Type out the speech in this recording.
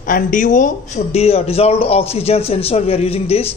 And DO, so dissolved oxygen sensor, we are using this.